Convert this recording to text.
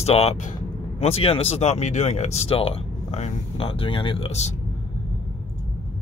Stop. Once again, this is not me doing it, it's Stella. I'm not doing any of this.